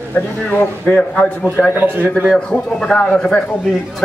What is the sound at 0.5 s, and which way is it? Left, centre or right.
Speech, centre.